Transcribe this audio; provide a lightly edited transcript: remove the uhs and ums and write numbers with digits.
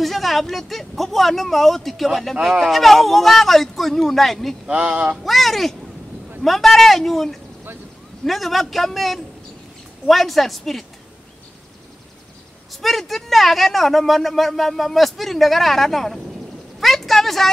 Betusiekab let kobwone maotik chebo lembeita. Ibe kokakoit konyun any ni. Weri, ma mbarenyun nekibo kiomen wines and spirit. Spirit ine age nono, ma spirit nekararan nono. Bit kabisa.